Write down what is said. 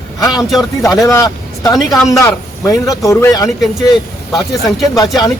हा आमच्यावरती झालेला स्थानिक आमदार महेंद्र थोरवे आणि त्यांचे भाचे संकेत भाचे आणि.